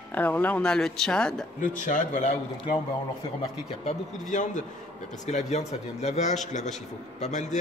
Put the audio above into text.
Alors là, on a le Tchad. Le Tchad, voilà, où donc là, on leur fait remarquer qu'il n'y a pas beaucoup de viande, parce que la viande, ça vient de la vache, que la vache, il faut pas mal.